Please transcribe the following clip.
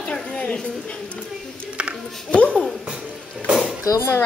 Ooh. Go.